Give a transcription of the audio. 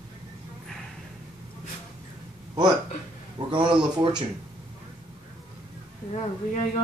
What? We're going to LaFortune. Yeah, we gotta go.